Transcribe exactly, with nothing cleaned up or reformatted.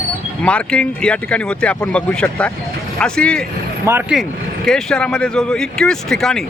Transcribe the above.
Marking या ठिकाणी होते, आपण बघू शकता. अशी मार्किंग केज शहरामध्ये जवळजवळ एकवीस ठिकाणी.